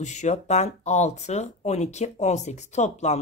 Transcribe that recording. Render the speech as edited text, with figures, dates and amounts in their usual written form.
Oluşuyor. Ben 6, 12, 18 toplam.